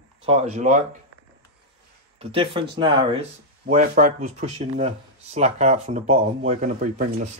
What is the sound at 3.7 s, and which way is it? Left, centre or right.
Speech, right.